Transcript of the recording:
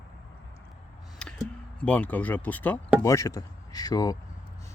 Банка вже пуста, бачите, що.